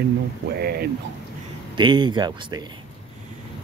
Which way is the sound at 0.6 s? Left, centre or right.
Right.